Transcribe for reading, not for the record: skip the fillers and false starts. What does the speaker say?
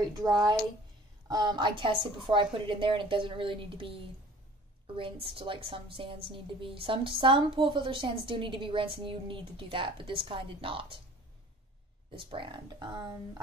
Dry. I tested before I put it in there, and it doesn't really need to be rinsed like some sands need to be. Some pool filter sands do need to be rinsed, and you need to do that, but this kind did not. This brand.